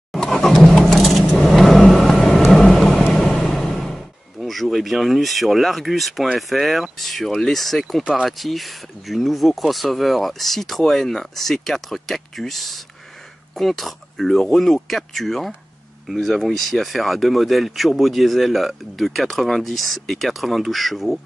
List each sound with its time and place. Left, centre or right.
0.1 s vehicle: centre
3.1 s a sound: centre
6.3 s speech: centre
8.0 s speech: centre
8.3 s speech: centre